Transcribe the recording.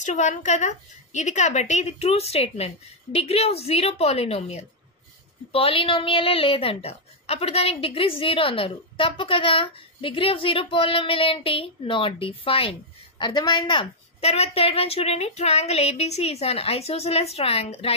To 1 కదా ఇది, కాబట్టి ఇది true statement. Degree of zero polynomial, పాలినోమియలే లేదంట, అప్పుడు దానికి డిగ్రీ 0 అన్నారు, తప్పు కదా. Degree of zero polynomial ఏంటి? Not define. అర్థమైందా? తర్వాత థర్డ్ వన్ చూడండి, triangle ABC is an isosceles triangle.